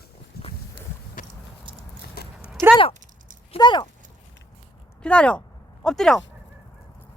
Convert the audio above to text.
기다려! 기다려! 기다려! 엎드려!